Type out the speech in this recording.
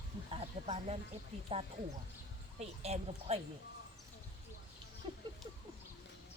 อาจจะปานนั้น FC ตาถั่วให้แอนกับค่อยเนี่ย